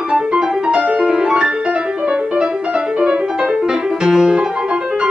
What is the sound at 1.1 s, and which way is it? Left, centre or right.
Music, right.